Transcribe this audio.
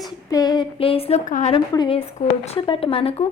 ప్లేస్లో కారం పొడి వేసుకోవచ్చు, బట్ మనకు.